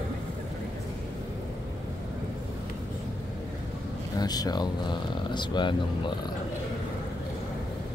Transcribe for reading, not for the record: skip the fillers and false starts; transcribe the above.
Masya Allah, subhanallah.